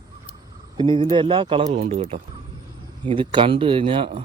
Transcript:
പിന്നെ ഇതിന്റെ എല്ലാ കളറും ഉണ്ട് കേട്ടോ. ഇത് കണ്ടു കഴിഞ്ഞാൽ.